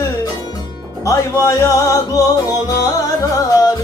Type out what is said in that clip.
Ayvaya konar.